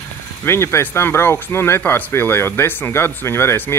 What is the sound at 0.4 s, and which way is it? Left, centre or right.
Speech, left.